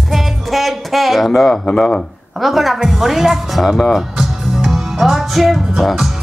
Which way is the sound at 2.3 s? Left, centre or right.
Centre.